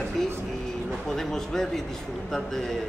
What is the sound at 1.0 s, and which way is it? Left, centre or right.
Speech, centre.